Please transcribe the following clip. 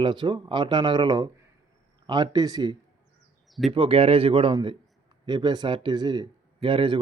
వెళ్ళచ్చు. ఆటోనగర్లో RTC depot garage కూడా ఉంది. APSRTC garage.